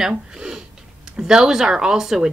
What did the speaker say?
Those are also a